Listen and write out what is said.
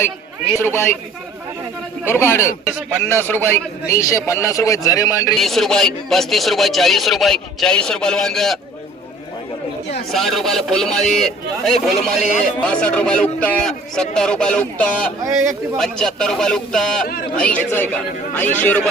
20 रुपये करू का? 50 रुपये, 350 रुपये जरे मांडरी, 20 रुपये, 35 रुपये, 40 रुपये, 40 रुपये वांग, 60 रुपयाला फुलमाळी, ए फुलमाळी, 65 रुपयाला उगता, 70 रुपयाला उगता, 75 रुपयाला उगता, 80 आहे का? 80 रुपये.